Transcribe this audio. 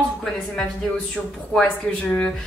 Vous connaissez ma vidéo sur pourquoi est-ce que je